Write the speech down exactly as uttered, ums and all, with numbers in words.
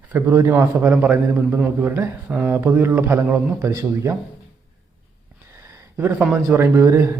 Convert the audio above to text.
ഫെബ്രുവരി മാസഫലം പറയുന്നതിന് മുൻപ് നമുക്ക് ഇവരുടെ പൊതുവിലുള്ള ഫലങ്ങളൊന്ന് പരിശോധിക്കാം. ഇവരെ സംബന്ധിച്ച് പറയുമ്പോൾ ഇവർ